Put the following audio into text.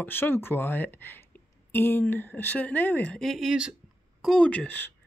So quiet in a certain area. It is gorgeous.